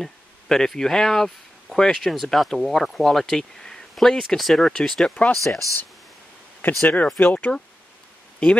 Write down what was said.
But if you have questions about the water quality, please consider a two-step process. Consider a filter. Even